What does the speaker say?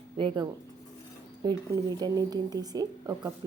వేగవు. ఇప్పుడు వీటన్నిటిని తీసి ఒక.